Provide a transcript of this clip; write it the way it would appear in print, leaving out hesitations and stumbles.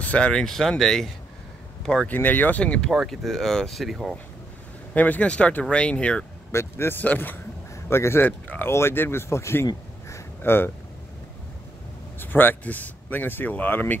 Saturday and Sunday parking there. You also can park at the City Hall. Anyway, it's going to start to rain here, but this, like I said, all I did was fucking practice. They're going to see a lot of me.